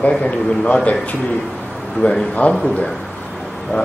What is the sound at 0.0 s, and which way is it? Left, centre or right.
Speech, left.